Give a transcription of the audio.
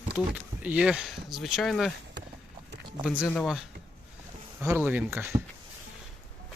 Тут є звичайна бензинова горловинка.